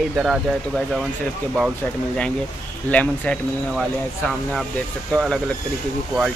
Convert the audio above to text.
इधर आ जाए तो गाइस अवन सेफ के बाउल सेट मिल जाएंगे, लेमन सेट मिलने वाले हैं। सामने आप देख सकते हो अलग अलग तरीके की क्वालिटी।